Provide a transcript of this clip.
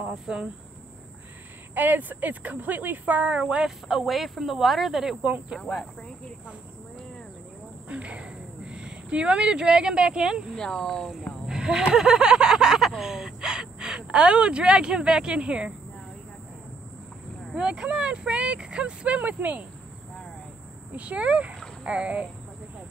Awesome. And it's completely far away from the water that it won't get wet. I want Frankie to come swim, and he won't swim. Do you want me to drag him back in? No, no. I will drag him back in here. No, you got that. You're like, come on, Frank, come swim with me. All right. You sure? All right. Like I said,